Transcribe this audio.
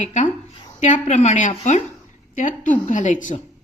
का त्याप्रमाणे आपण त्यात तूप घालायचं.